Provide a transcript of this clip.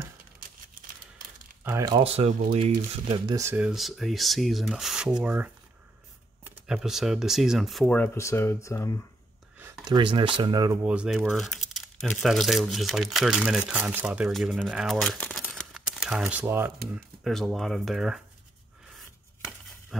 I also believe that this is a season 4 episode. The season 4 episodes, the reason they're so notable is they were, instead of they were just like 30-minute time slot, they were given an hour time slot, and there's a lot of their